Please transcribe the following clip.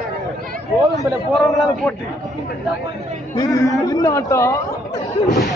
போதும் போல போறவங்களால போட்டு என்ன ஆட்டம்.